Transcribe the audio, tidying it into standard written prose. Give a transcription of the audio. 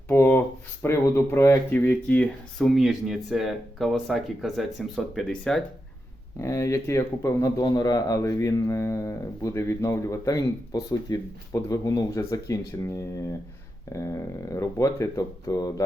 З приводу проєктів, які суміжні, це Kawasaki KZ750, який я купив на донора, але він буде відновлювати. Та він, по суті, по двигуну вже закінчені роботи, тобто.